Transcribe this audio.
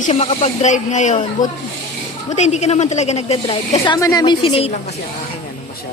Siya makapag-drive ngayon. Buti hindi ka naman talaga nagda-drive. Kasama namin si Nate. Lang kasi ang aking ano masyado.